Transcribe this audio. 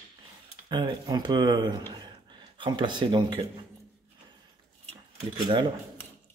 Allez, on peut remplacer donc les pédales.